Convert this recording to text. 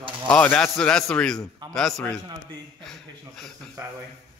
Oh, that's the reason. I'm a That's the reason. reflection of the educational system, sadly.